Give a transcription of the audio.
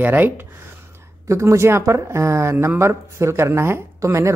Right, क्योंकि मुझे यहाँ पर नंबर फिल करना है तो मैंने।